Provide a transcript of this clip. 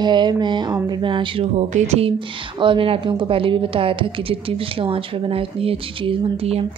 है मैं ऑमलेट बनाना शुरू हो गई थी और मैंने आप लोगों को पहले भी बताया था कि जितनी भी स्लो आंच पे बनाए उतनी ही अच्छी चीज़ बनती है।